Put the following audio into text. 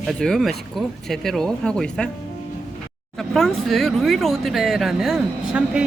아주 맛있고 제대로 하고 있어요. 자, 프랑스 루이 로드레라는 샴페인.